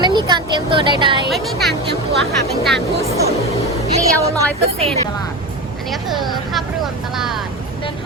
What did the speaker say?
ไม่มีการเตรียมตัวใด ไม่มีการเตรียมตัวค่ะ เป็นการพูดสด ๆ real 100% ตลาด อันนี้ก็คือภาพรวมตลาด เดิน